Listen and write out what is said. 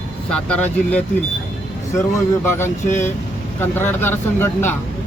सातारा जिल्ह्यातील सर्व विभागांचे कंत्राटदार संघटना.